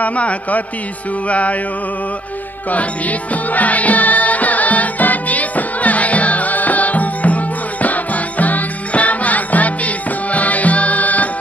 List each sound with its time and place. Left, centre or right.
0.0 s a man's voice: left
2.7 s music: left